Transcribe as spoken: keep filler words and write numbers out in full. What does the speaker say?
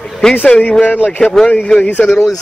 He said he ran, like kept running. He, he said it only.